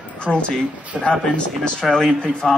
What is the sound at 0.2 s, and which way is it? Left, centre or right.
Speech, left.